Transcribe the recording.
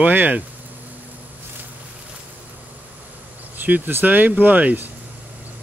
Go ahead. Shoot the same place.